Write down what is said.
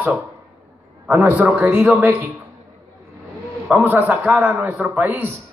A nuestro querido México. Vamos a sacar a nuestro país.